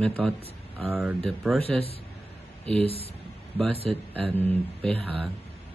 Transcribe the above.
Methods are the process is based on pH.